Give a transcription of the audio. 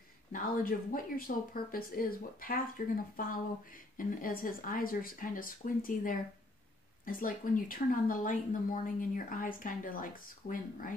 Knowledge of what your soul purpose is, what path you're going to follow. And as his eyes are kind of squinty there, it's like when you turn on the light in the morning and your eyes kind of like squint, right?